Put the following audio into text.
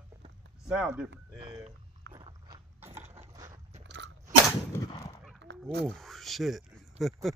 Sound different. Yeah. Oh, shit.